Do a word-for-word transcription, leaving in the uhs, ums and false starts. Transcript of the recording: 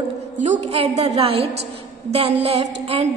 Look at the right, then left and.